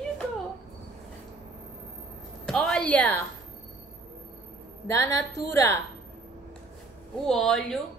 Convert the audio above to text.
Olha! Da Natura. O óleo.